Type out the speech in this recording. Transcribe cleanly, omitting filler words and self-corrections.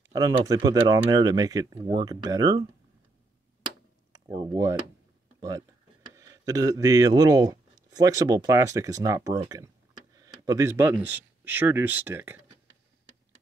I don't know if they put that on there to make it work better or what, but the little flexible plastic is not broken. But these buttons sure do stick.